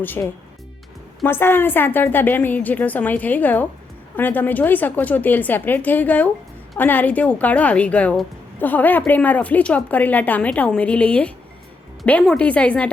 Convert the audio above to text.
છે. મસાલાને સાંતળતા 2 મિનિટ જેટલો સમય થઈ ગયો અને તમે જોઈ શકો છો, તેલ સેપરેટ થઈ ગયું અને આ રીતે ઉકાળો આવી ગયો. તો હવે આપણે એમાં રફલી ચોપ કરેલા ટામેટાં ઉમેરી લઈએ. બે મોટી સાઇઝના.